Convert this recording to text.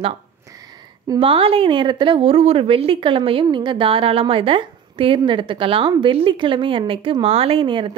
தான். மாலை நேரத்தில் ஒரு ஒரு வெள்ளிக்கிழமையும் நீங்கள் தாராளமாக இதை தேர்ந்தெடுத்துக்கலாம். வெள்ளிக்கிழமை அன்னைக்கு மாலை நேரத்தில்.